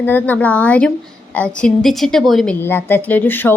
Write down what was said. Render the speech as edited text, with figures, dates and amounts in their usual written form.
എന്നത് നമ്മളാരും ചിന്തിച്ചിട്ട് പോലുമില്ല. അത്തരത്തിലൊരു ഷോ.